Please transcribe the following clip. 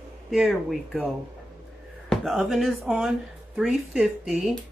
There we go. The oven is on 350.